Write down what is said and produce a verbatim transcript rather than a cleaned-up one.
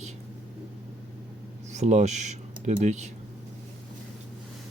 Flash dedik.